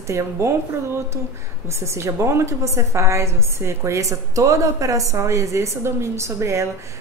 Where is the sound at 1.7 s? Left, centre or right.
Right.